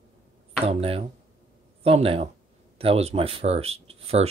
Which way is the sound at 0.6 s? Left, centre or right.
Right.